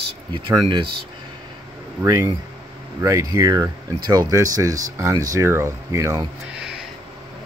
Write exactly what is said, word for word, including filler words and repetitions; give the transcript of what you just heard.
You turn this ring right here until this is on zero, you know.